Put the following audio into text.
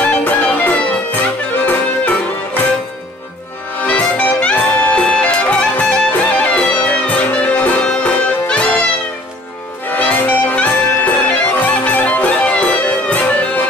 (no speech)